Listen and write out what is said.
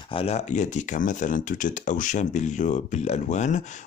على يدك. مثلا توجد أوشام بالألوان.